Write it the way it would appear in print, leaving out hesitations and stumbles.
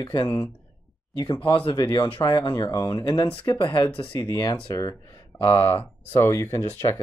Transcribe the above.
You can pause the video and try it on your own, and then skip ahead to see the answer, so you can just check.